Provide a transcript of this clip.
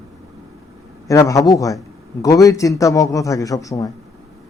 এরা ভাবুক হয়, গভীর চিন্তামগ্ন থাকে সবসময়।